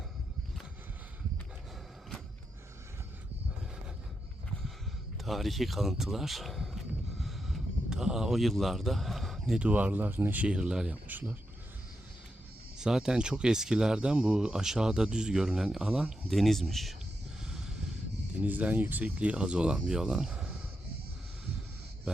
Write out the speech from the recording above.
Tarihi kalıntılar. Ta o yıllarda ne duvarlar ne şehirler yapmışlar. Zaten çok eskilerden bu aşağıda düz görünen alan denizmiş. Denizden yüksekliği az olan bir alan.